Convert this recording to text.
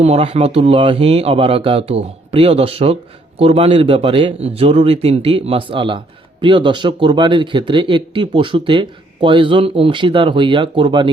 রহমতুল্লাহি অবারাকাতুহ। প্রিয় দর্শক, কোরবানির ব্যাপারে জরুরি তিনটি মাসআলা। প্রিয় দর্শক, কোরবানির ক্ষেত্রে একটি পশুতে কয়জন অংশীদার হইয়া কোরবানি